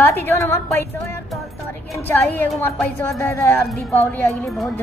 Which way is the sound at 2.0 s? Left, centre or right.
Left.